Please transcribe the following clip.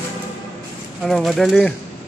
Ano, madali.